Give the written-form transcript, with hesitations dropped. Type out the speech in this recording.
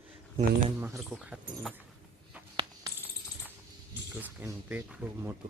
ગંગાનમાં હરખું ખાતી નથી, because કે એનું પેટ બહુ મોટું.